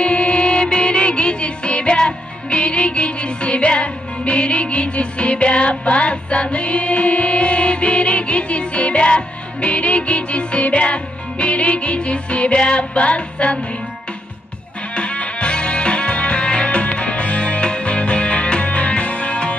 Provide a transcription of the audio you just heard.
Берегите себя, берегите себя, берегите себя, пацаны. Берегите себя, берегите себя, берегите себя, пацаны.